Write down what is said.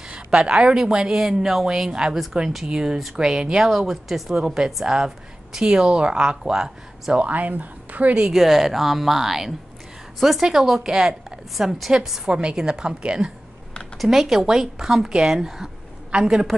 But I already went in knowing I was going to use gray and yellow with just little bits of teal or aqua. So I'm pretty good on mine. So let's take a look at some tips for making the pumpkin. To make a white pumpkin, I'm going to put